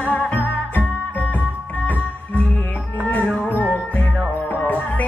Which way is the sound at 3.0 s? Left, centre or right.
Left.